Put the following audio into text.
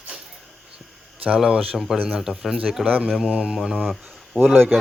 చాలా వర్షం పడిందంట ఫ్రెండ్స్ ఇక్కడ. మేము మన ఊర్లోకి.